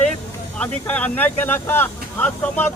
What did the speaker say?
आम्ही काय अन्याय केला का? हा समाज.